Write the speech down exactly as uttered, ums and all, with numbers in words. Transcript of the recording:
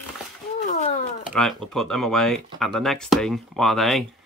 Oh. Right, we'll put them away. And the next thing, what are they?